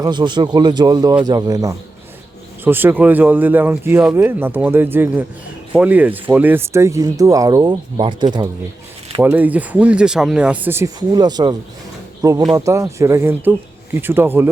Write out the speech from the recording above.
এখন সর্ষের খোলে জল দেওয়া যাবে না। সর্ষের খোলে জল দিলে এখন কী হবে না, তোমাদের যে ফলিয়েজটাই কিন্তু আরও বাড়তে থাকবে। ফলে এই যে ফুল যে সামনে আসছে, সেই ফুল আসার প্রবণতা সেটা কিন্তু কিছুটা হলেও।